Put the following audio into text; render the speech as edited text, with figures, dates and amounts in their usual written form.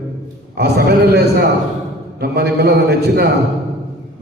ಆ ಸಭೆಯಲ್ಲೇ ಸಹ ನಮ್ಮ ನಿಮ್ಮೆಲ್ಲರ ನೆಚ್ಚಿನ.